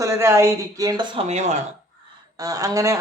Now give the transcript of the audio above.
ായിരിക്കേണ്ട സമയമാണ്. അങ്ങനെ.